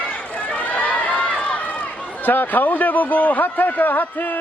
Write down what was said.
자, 가운데 보고 하트 할까요? 하트.